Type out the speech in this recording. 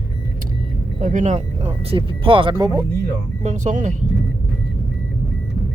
ไปพี่น้องสิพ้อกันบ่บุ นี่เหรอ เบิ่งทรงนี่